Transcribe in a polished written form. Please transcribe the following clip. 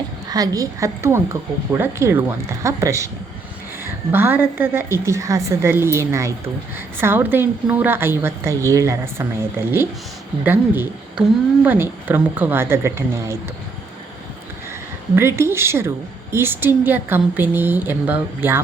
ಹಾಗೆ 10 ಅಂಕಕ್ಕೂ ಕೂಡ ಕೇಳುವಂತಹ ಪ್ರಶ್ನೆ. ಭಾರತದ ಇತಿಹಾಸದಲ್ಲಿ ಏನಾಯಿತು? 1857ರ ಸಮಯದಲ್ಲಿ ದಂಗೆ ತುಂಬಾ ಪ್ರಮುಖವಾದ ಘಟನೆ ಆಯಿತು. ಬ್ರಿಟಿಷರು East India company ಎಂಬ.